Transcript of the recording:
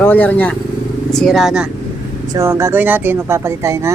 Roller niya, nasira na. So ang gagawin natin, magpapalit tayo ng